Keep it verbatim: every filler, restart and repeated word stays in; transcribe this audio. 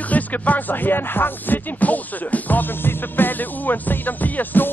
Riske bank, så her en hang til din pose. Pop M C's vil falde, uanset om de er store.